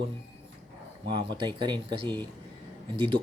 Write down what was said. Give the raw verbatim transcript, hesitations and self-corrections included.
Mamamatay ka rin kasi hindi.